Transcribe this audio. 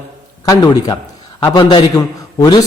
കണ്ടുപിടിക്കാം. അപ്പൊ എന്തായിരിക്കും? ഒരു